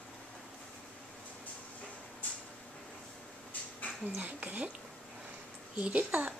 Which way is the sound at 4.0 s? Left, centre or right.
Right.